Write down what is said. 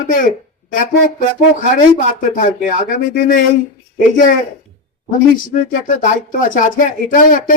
ব্যাপক ব্যাপক হারেই বাড়তে থাকবে। আগামী দিনে এই যে পুলিশের যে একটা দায়িত্ব আছে, আজকে এটাও একটা।